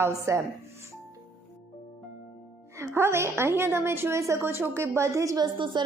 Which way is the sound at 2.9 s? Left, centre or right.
Right.